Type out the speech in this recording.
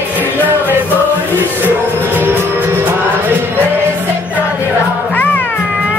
Une révolution arrivée cette année-là.